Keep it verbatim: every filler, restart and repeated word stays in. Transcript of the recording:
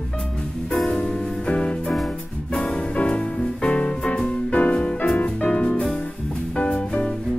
(no speech)